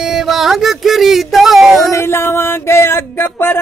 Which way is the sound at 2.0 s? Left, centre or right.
Left.